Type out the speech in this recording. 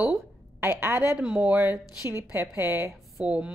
I added more chili pepper for